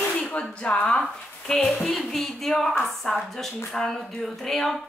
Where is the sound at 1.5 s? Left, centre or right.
Centre.